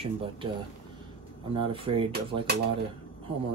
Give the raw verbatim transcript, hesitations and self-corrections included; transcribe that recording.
But uh, I'm not afraid of like a lot of homeowners.